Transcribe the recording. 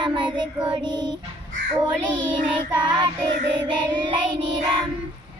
நமது கொடி. ஒளியினை காட்டுது வெள்ளை நிறம்.